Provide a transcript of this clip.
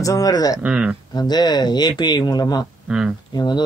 வந்து API மூலமா இவங்க வந்து.